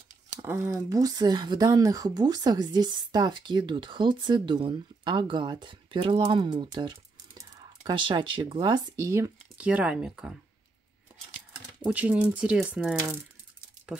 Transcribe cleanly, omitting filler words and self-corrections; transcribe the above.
Бусы, в данных бусах здесь вставки идут халцедон, агат, перламутр, кошачий глаз и керамика. Очень интересная по